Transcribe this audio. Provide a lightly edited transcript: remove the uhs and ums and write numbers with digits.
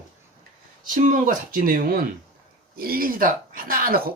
신문과 잡지 내용은 일일이 다 하나하나.